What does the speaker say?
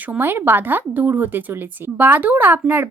সময়ের বাধা দূর হতে চলেছে। বাদুড় আপনার।